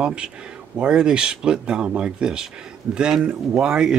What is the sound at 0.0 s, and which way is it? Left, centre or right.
Speech, centre.